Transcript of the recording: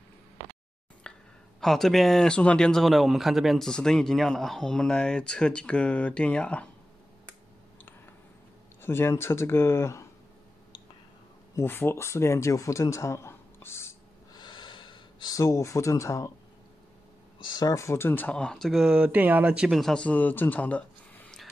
好，这边送上电之后呢，我们看这边指示灯已经亮了啊。我们来测几个电压啊。首先测这个5伏、4.9伏正常，15伏正常，12伏正常啊。这个电压呢基本上是正常的。